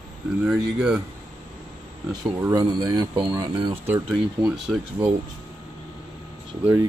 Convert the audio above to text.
And there you go. That's what we're running the amp on right now, is 13.6 volts. So there you